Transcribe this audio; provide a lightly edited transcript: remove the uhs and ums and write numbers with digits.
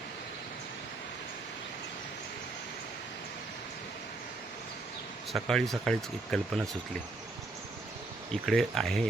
सकाळी सकाळीच एक कल्पना सुचली. इकडे आहे.